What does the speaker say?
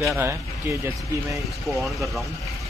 क्या रहा है कि जैसे कि मैं इसको ऑन कर रहा हूँ।